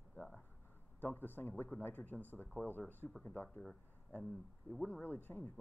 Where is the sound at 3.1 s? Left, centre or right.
Centre.